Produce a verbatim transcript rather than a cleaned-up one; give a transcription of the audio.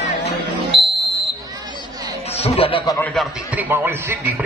Sudah dilakukan oleh Darti, terima oleh Cindy.